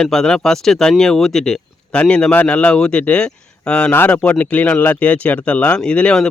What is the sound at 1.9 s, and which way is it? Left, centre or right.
Speech, left.